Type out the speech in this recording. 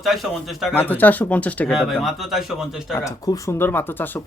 450 টাকা। মাত্র 450 টাকা। হ্যাঁ ভাই, মাত্র 450 টাকা। আচ্ছা, খুব সুন্দর, মাত্র 400।